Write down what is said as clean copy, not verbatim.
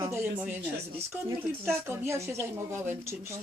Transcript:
Podaję moje nazwisko. On mówi, tak, ja się zajmowałem czymś.